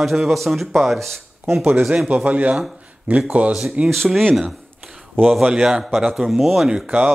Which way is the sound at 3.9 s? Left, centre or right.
Centre.